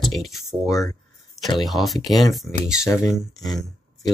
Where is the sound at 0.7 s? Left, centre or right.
Centre.